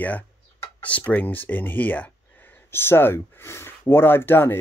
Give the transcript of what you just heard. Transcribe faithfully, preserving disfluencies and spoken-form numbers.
Springs in here. So what I've done